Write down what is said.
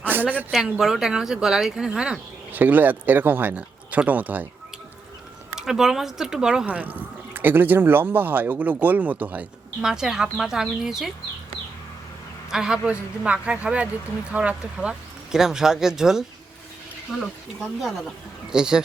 আর ভালো লাগে ট্যাং, বড় ট্যাংরা মাছের গলার এখানে হয় না, সেগুলো এরকম হয় না, ছোট মতো হয়। আর বড় মাছ তো একটু বড় হয়। এগুলো যেরকম লম্বা হয় ওগুলো গোল মতো হয়। মাছের হাফ মাথা আমি নিয়েছি আর হাফ রয়েছে, যদি মা খায় খাবে, আর যদি তুমি খাও রাত্রে খাবার। কিরম শাকের ঝোল? ভালো, গন্ধ আলাদা। এইসব।